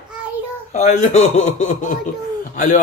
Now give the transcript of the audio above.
Hello hello.